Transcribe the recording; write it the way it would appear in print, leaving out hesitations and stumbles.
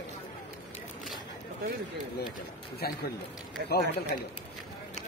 সব হোটেল খাইলো।